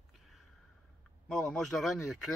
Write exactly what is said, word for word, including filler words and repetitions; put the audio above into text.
Malo možda ranije krenuti.